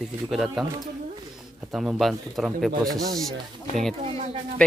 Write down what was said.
TV juga datang membantu torang pe proses.